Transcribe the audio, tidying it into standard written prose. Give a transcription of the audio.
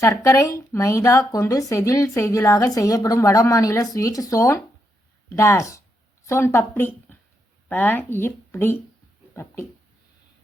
சர்க்கரை மைதா கொண்டு செதில் செதிலாக செய்யப்படும் வடமாநில sweet zone dash. Zone papdi. ப இப்படி பப்டி.